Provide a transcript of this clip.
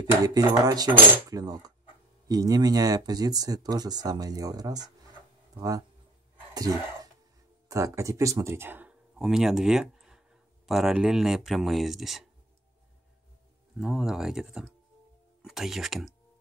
Теперь я переворачиваю клинок. И не меняя позиции, то же самое делаю. Раз, два, три. Так, а теперь смотрите. У меня две параллельные прямые здесь. Ну, давай где-то там. Да ёшкин.